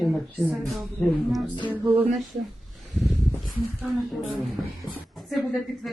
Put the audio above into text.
Все добре. Ну, все. Головне, що ніхто не поранений. Це буде підтверджено.